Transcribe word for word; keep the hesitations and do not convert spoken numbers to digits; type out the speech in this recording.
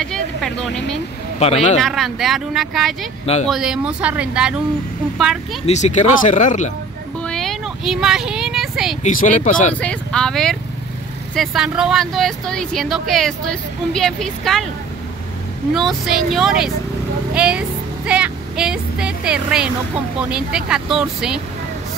Perdónenme, pueden Para nada. Arrendar una calle, Nada. Podemos arrendar un, un parque. Ni siquiera Ah, cerrarla. Bueno, imagínense. Y suele pasar. Entonces, a ver, se están robando esto diciendo que esto es un bien fiscal. No, señores, este, este terreno, componente catorce,